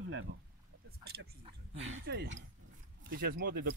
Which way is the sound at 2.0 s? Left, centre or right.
Right.